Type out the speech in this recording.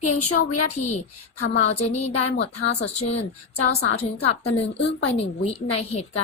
พียงชั่ววินาทีทำเอาเจนี่ได้หมดท่าสดชื่น เจ้าสาวถึงกับตะลึงอึ้งไปหนึ่งวิในเหตุการณ์